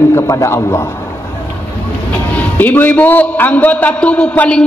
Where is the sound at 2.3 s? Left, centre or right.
Left.